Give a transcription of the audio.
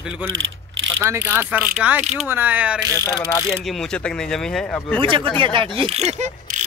बिल्कुल पता नहीं कहाँ सर कहाँ है, क्यों बनाया यार इन्हें सर बना दिया, इनकी मूछें तक नहीं जमी है। अब मूछें को दिया चाटिए।